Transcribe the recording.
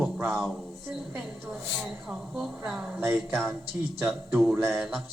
วกเรา ซึ่งเป็นตัวแทนของพวกเรา ในการที่จะดูแลรัก